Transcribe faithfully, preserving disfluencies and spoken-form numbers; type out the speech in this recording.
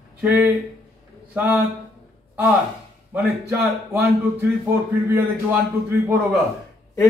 छः सात आठ, माने चार, one two three four, फिर भी देखिए one two three four होगा।